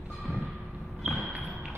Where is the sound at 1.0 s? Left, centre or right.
Centre.